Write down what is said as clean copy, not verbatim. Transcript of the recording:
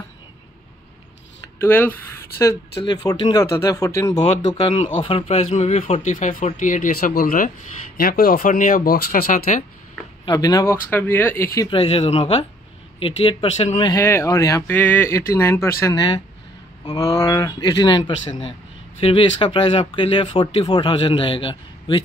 12 से चलिए 14 का बताता है। 14 बहुत दुकान ऑफर प्राइस में भी 45, 48 ये सब बोल रहे हैं। यहाँ कोई ऑफर नहीं है, बॉक्स का साथ है और बिना बॉक्स का भी है, एक ही प्राइस है दोनों का। 88% में है और यहाँ पे 89% है और 89% है। फिर भी इसका प्राइस आपके लिए 44,000 रहेगा विथ।